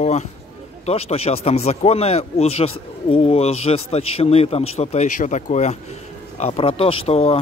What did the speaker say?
То, что сейчас там законы ужесточены, там что-то еще такое, а про то, что